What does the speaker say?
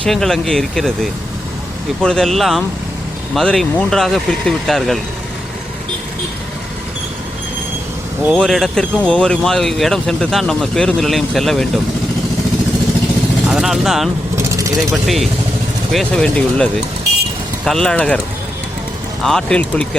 விஷயங்கள் அங்கே இருக்கிறது. இப்பொழுதெல்லாம் மதுரை மூன்றாக பிரித்து விட்டார்கள். ஒவ்வொரு இடத்திற்கும் ஒவ்வொரு இடம் சென்று தான் நம்ம பேருந்து நிலையம் செல்ல வேண்டும். அதனால்தான் இதை பற்றி பேச வேண்டியுள்ளது. கள்ளழகர் ஆற்றில் குளிக்க.